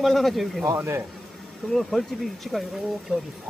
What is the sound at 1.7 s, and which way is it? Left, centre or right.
Speech, centre.